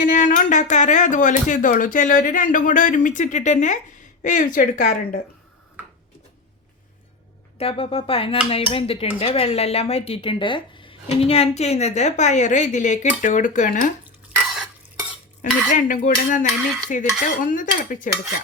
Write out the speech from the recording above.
എങ്ങനെയാണോ ഉണ്ടാക്കാറ് അതുപോലെ ചെയ്തോളൂ. ചിലർ രണ്ടും കൂടെ ഒരുമിച്ചിട്ടിട്ട് തന്നെ വേവിച്ചെടുക്കാറുണ്ട്. അപ്പോൾ പപ്പായ നന്നായി വെന്തിട്ടുണ്ട്, വെള്ളമെല്ലാം വറ്റിയിട്ടുണ്ട്. ഇനി ഞാൻ ചെയ്യുന്നത് പയറ് ഇതിലേക്ക് ഇട്ട് കൊടുക്കുകയാണ്. എന്നിട്ട് രണ്ടും കൂടെ നന്നായി മിക്സ് ചെയ്തിട്ട് ഒന്ന് തിളപ്പിച്ചെടുക്കാം.